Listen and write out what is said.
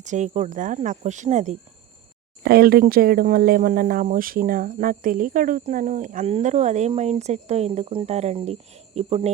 చేయకూడదా? నా క్వశ్చన్ అది. టైలరింగ్ చేయడం వల్ల ఏమన్నా నామోషీనా? నాకు తెలియక అడుగుతున్నాను. అందరూ అదే మైండ్ సెట్తో ఎందుకుంటారండి? ఇప్పుడు.